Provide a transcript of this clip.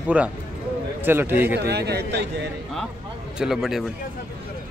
पूरा। चलो ठीक है, ठीक है, ठीक है। चलो बढ़िया बढ़िया।